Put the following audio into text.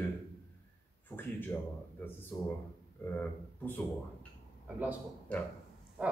Fukijawa, das ist so Pusterohr. Ein Blasrohr? Ja. Ah.